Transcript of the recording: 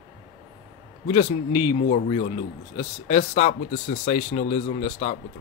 We just need more real news. Let's stop with the sensationalism. Let's stop with the